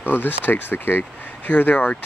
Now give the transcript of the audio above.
Oh, this takes the cake. Here there are